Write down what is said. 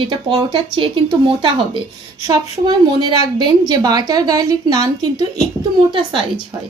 এটা পরোটার চেয়ে কিন্তু মোটা হবে। সব সময় মনে রাখবেন যে বাটার গার্লিক নান কিন্তু একটু মোটা সাইজ হয়।